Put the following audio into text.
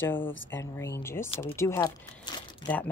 Stoves and ranges. So we do have that.